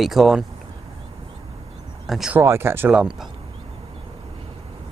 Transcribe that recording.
Corn and try catch a lump.